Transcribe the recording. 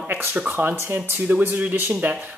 Extra content to the Wizardry Edition that